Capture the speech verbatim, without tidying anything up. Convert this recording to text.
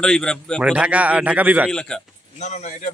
মানে ঢাকা ঢাকা বিভাগ এলাকা। না না না, এটা।